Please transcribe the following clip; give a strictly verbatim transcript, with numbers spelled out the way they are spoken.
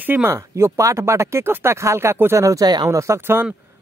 सीमा यो पाठबाट के कस्ता खालका क्वेसनहरू चाहिँ आउन सक्छन्।